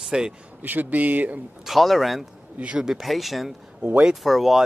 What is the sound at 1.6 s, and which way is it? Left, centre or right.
Speech, centre.